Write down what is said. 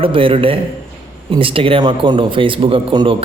പേരുടെ Instagram അക്കൗണ്ടോ Facebook അക്കൗണ്ടോ.